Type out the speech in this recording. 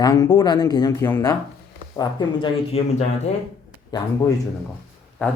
양보라는 개념 기억나? 앞에 문장이 뒤에 문장한테 양보해 주는 거.